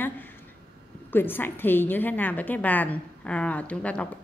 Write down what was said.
Quyển sách thì như thế nào với cái bàn? Chúng ta đọc.